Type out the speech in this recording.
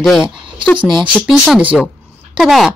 で、一つね、出品したんですよ。ただ、